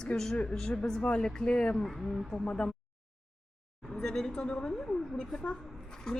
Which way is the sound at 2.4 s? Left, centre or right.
Centre.